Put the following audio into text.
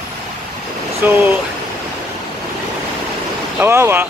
So, kawawa.